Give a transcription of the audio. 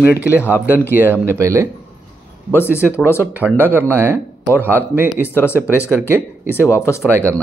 Minute के लिए half done किया है हमने पहले। बस इसे थोड़ा सा ठंडा करना है और हाथ में इस तरह से प्रेस करके इसे वापस फ्राई करना है।